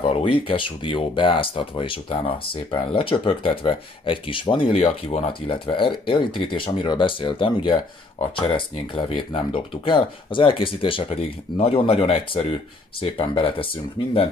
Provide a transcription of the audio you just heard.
Valói, kesudió beáztatva és utána szépen lecsöpögtetve, egy kis vanília kivonat, illetve eritrit, és amiről beszéltem, ugye a cseresznyénk levét nem dobtuk el, az elkészítése pedig nagyon-nagyon egyszerű, szépen beleteszünk mindent.